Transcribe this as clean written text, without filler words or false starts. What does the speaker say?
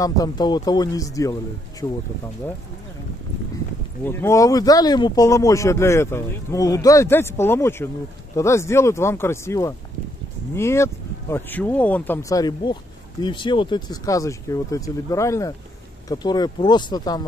Нам там того не сделали, чего-то там, да? Вот. Ну, а вы дали ему полномочия для этого? Ну, дайте полномочия, ну, тогда сделают вам красиво. Нет, а чего он там царь и бог? И все вот эти сказочки, вот эти либеральные, которые просто там.